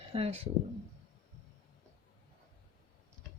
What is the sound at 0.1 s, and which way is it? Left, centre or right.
Speech, right.